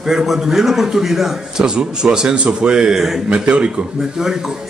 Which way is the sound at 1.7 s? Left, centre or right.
Centre.